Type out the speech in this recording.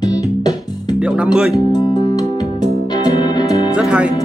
Điệu 50. Rất hay.